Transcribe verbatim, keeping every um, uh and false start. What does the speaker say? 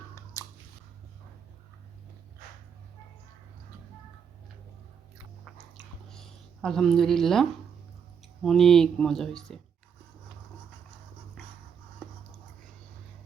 আলহামদুলিল্লাহ, অনেক মজা হয়েছে।